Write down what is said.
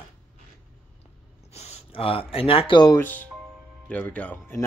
And that goes, there we go. And